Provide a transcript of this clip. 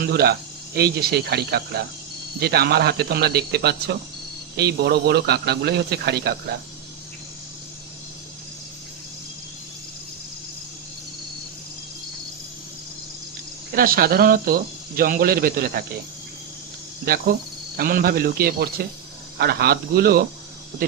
বন্ধুরা, এই যে সেই খাড়ি কাঁকড়া, যেটা আমার হাতে তোমরা দেখতে পাচ্ছ, এই বড় বড় কাঁকড়াগুলোই হচ্ছে খাড়ি কাঁকড়া। এরা সাধারণত জঙ্গলের ভেতরে থাকে। দেখো কেমনভাবে লুকিয়ে পড়ছে, আর হাতগুলো ওদের।